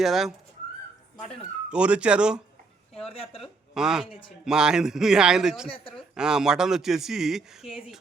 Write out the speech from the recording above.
ఎవరు తెచ్చారు? ఎవరు తెస్తారు? మా ఆయన, మీ ఆయన తెచ్చి మటన్ వచ్చేసి కేజీ.